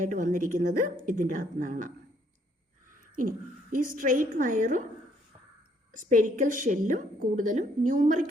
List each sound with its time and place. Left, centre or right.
0.0 s a woman's voice: right
3.0 s a woman's voice: right
5.9 s a woman's voice: right